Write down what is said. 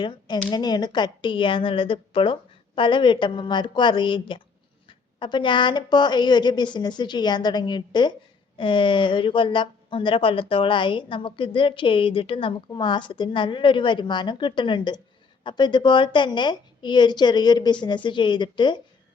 എങ്ങനെയാണ് കട്ട് ചെയ്യുക എന്നുള്ളത് ഇപ്പോഴും പല വീട്ടമ്മമാർക്കും അറിയില്ല. അപ്പോൾ ഞാനിപ്പോൾ ഈ ഒരു ബിസിനസ് ചെയ്യാൻ തുടങ്ങിയിട്ട് ഒരു കൊല്ലം ഒന്നര കൊല്ലത്തോളമായി. നമുക്കിത് ചെയ്തിട്ട് നമുക്ക് മാസത്തിൽ നല്ലൊരു വരുമാനം കിട്ടുന്നുണ്ട്. അപ്പോൾ ഇതുപോലെ തന്നെ ഈ ഒരു ചെറിയൊരു ബിസിനസ് ചെയ്തിട്ട്.